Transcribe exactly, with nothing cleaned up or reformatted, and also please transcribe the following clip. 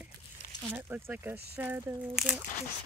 And it looks like a shed a little bit.